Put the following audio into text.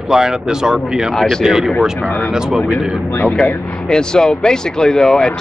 Flying at this RPM to get the 80 horsepower, and that's what we do. Okay. And so basically, though, at